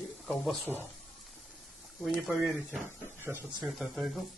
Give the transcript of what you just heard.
Колбасу. Вы не поверите. Сейчас от света отойду.